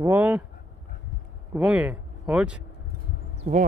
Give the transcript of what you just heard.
구봉, 구봉이, 옳지. 구봉아.